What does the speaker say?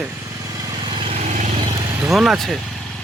ধন আছে।